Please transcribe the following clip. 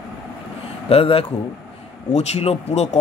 তাহলে দেখো, ও ছিল পুরো।